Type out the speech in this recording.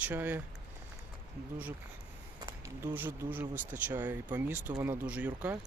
Дуже, дуже, дуже вистачає. І по місту вона дуже юрка.